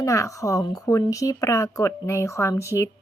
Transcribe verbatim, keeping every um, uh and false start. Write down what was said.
ณะของคุณที่ปรากฏในความคิด